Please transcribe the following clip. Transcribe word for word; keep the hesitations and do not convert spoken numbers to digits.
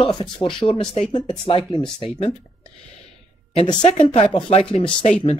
Know if it's for sure misstatement, it's likely misstatement. And the second type of likely misstatement.